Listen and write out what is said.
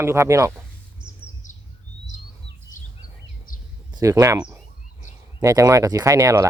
อยู่ครับพี่น้อง สึกน้ำ แน่จังน้อยกับสีไข่แน่หรอล่ะ